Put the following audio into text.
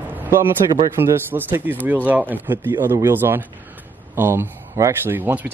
But I'm gonna take a break from this. Let's take these wheels out and put the other wheels on. Or actually, once we